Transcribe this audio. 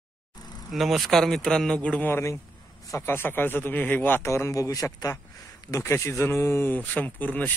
नमस्कार मित्रांनो, good morning. सकाळ सकाळचं तुम्ही हे वातावरण बघू शकता. धुक्याची जणू संपूर्ण.